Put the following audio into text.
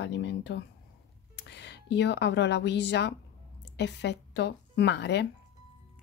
Fallimento. Io avrò la Ouija effetto mare.